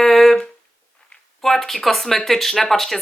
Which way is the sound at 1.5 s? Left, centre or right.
Centre.